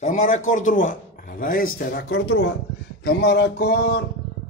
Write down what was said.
ثم raccord droit، هذا c'est raccord droit. ثم raccord.